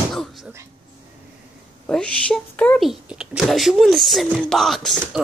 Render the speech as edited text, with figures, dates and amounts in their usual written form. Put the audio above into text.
Close, okay. Where's Chef Kirby? I should win the cinnamon box.